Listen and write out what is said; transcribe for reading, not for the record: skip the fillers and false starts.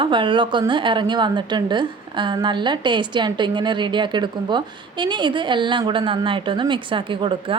വെള്ളമൊക്കെ ഒന്ന് ഇറങ്ങി വന്നിട്ടുണ്ട്. നല്ല ടേസ്റ്റിയാണ് കേട്ടോ ഇങ്ങനെ റെഡിയാക്കി എടുക്കുമ്പോൾ. ഇനി ഇത് എല്ലാം കൂടെ നന്നായിട്ടൊന്ന് മിക്സാക്കി കൊടുക്കുക.